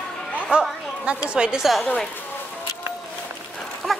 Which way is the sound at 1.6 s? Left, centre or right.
Centre.